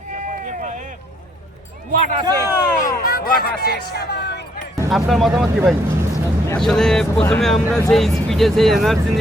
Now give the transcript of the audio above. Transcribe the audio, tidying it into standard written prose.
What a six! What a six! আপনার মতামত কি ভাই? আসলে প্রথমে আমরা যে স্পিডে যে এনার্জি।